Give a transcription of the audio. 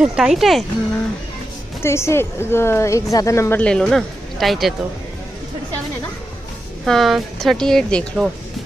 Tight है? हाँ। तो इसे एक ज़्यादा नंबर ले लो ना, टाइट है तो। 37 है ना? हाँ, 38 देख लो।